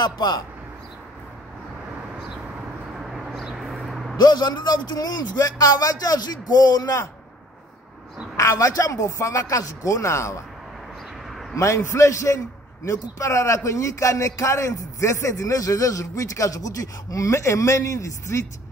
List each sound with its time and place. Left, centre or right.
0.0 s a man's voice: left
3.0 s a sound: centre
4.2 s a man's voice: left
8.4 s a man's voice: left
11.5 s a man's voice: left